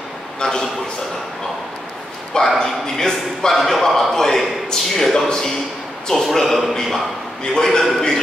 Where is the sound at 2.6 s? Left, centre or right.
Centre.